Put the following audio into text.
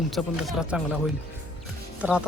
तुमचा पण दसरा चांगला होईल. तर आता.